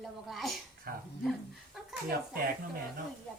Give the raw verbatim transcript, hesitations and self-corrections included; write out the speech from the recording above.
แล้วบอกหลาย ครับ มันเคย เกือบแตกเนาะแม่เนาะ เกือบ